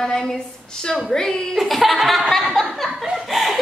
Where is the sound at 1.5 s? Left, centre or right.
Centre.